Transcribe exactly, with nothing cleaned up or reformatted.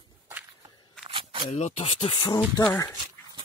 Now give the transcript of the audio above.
A lot of the fruit are.